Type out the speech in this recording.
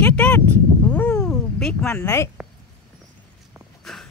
At that. Ooh, big one, right?